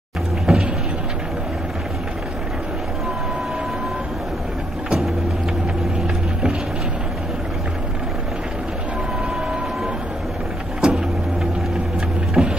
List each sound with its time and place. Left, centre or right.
0.5 s vehicle: centre
10.8 s vehicle: centre
12.4 s printer: centre